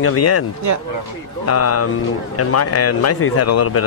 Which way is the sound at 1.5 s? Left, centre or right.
Left.